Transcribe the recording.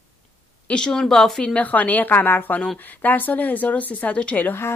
ایشون با فیلم خانه قمر خانم در سال 1347.